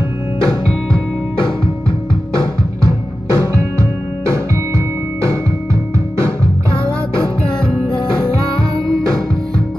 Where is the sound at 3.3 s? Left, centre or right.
Right.